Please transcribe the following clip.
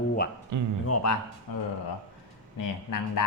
อ่ะ อืม นึกออกปะเออเนี่ยนาง